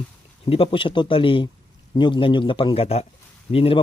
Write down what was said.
Hindi pa po siya totally nyug na nyug na panggata. Hindi na.